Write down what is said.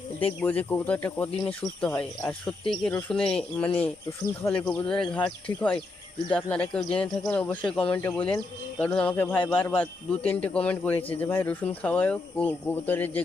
দেখবো যে কবুতরটা কতদিনে সুস্থ হয়। আর সত্যিই কি রসুনে মানে রসুন খাওয়ালে কবুতরের ঘা ঠিক হয়? যদি আপনারা কেউ জেনে থাকেন অবশ্যই কমেন্টে বলেন, কারণ আমাকে ভাই বারবার দু তিনটে কমেন্ট করেছে যে ভাই রসুন খাওয়ায়ও কবুতরের যে।